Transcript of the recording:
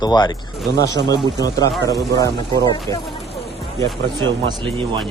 Товариків. До нашого майбутнього трактора вибираємо коробки. Як працює в масляній ванні.